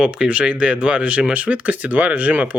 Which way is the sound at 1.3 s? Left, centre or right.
Right.